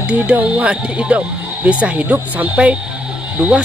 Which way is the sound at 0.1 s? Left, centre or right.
Right.